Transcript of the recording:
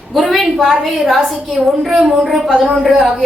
குருவின் பார்வை ராசிக்கு 1, 3, 11 ஆகிய